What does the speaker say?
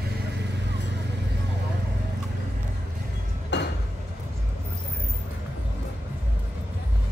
(no speech)